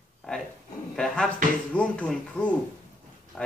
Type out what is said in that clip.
Right? Perhaps there is room to improve.